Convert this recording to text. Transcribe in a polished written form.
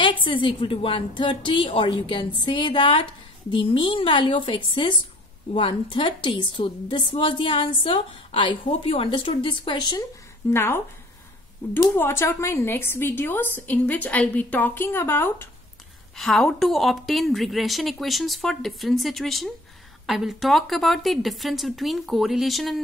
X is equal to 130, or you can say that the mean value of x is 130. So this was the answer. I hope you understood this question. Now do watch out my next videos in which I'll be talking about how to obtain regression equations for different situations. I will talk about the difference between correlation and